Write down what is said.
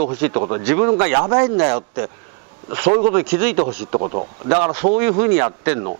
ほしいってこと。自分がやばいんだよって、そういうことに気づいてほしいってこと。だからそういうふうにやってんの。